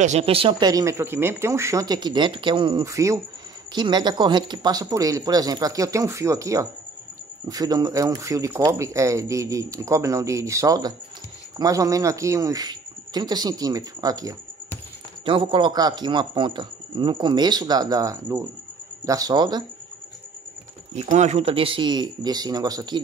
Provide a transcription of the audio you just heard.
Por exemplo, esse amperímetro aqui mesmo tem um shunt aqui dentro, que é um fio que mede a corrente que passa por ele. Por exemplo, aqui eu tenho um fio aqui, ó. Um fio de cobre, de cobre não, de solda, com mais ou menos aqui uns 30 centímetros, aqui, ó. Então eu vou colocar aqui uma ponta no começo da solda. E com a ajuda desse negócio aqui,